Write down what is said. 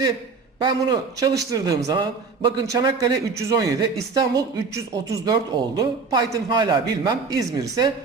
Ben bunu çalıştırdığım zaman bakın Çanakkale 317, İstanbul 334 oldu. Python hala bilmem, İzmir ise